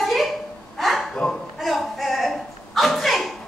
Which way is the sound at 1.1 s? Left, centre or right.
Centre.